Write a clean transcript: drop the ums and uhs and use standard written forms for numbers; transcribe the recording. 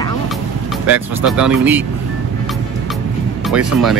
Thanks for stuff they don't even eat. Waste some money.